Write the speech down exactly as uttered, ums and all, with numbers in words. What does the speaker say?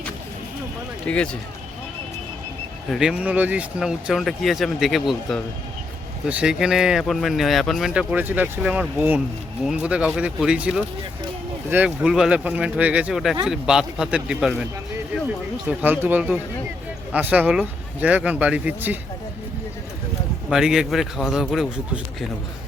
ঠিক আছে। রেমনোলজিস্ট না উচ্চারণটা কী আছে আমি দেখে বলতে হবে। তো সেইখানে অ্যাপয়েন্টমেন্ট নেওয়া হয়। অ্যাপয়েন্টমেন্টটা করেছিল অ্যাকচুয়ালি আমার বোন, বোন বোধহয় কাউকে দিয়ে করিয়েছিল। তো যাই হোক, ভুলভাল অ্যাপয়েন্টমেন্ট হয়ে গেছে। ওটা অ্যাকচুয়ালি বাত ফাতের ডিপার্টমেন্ট। তো ফালতু ফালতু আসা হলো। যাই হোক, এখন বাড়ি ফিরছি। বাড়ি গিয়ে একবারে খাওয়া দাওয়া করে ওষুধ ফষুধ খেয়ে নেবো।